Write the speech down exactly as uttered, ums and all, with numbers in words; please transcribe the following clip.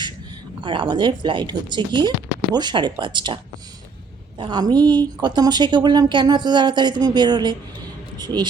আর আমাদের ফ্লাইট হচ্ছে গিয়ে ভোর সাড়ে পাঁচটা। তা আমি কর্তামশাইকে বললাম, কেন এত তাড়াতাড়ি তুমি বেরোলে?